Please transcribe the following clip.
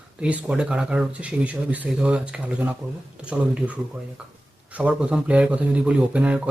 তো এই স্কোয়াডে কারা কারা রয়েছে সেই বিষয়ে বিস্তারিতভাবে আজকে আলোচনা করবো। তো চলো ভিডিও শুরু করা যাক। সবার প্রথম প্লেয়ারের কথা যদি বলি, ওপেনারের।